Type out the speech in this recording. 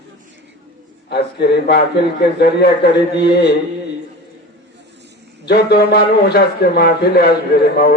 আজকের এই মাহফিলকে জরিয়া করে দিয়ে যত মানুষ আজকে মাহফিলে আসবে রে।